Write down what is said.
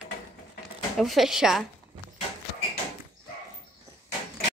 Eu vou fechar.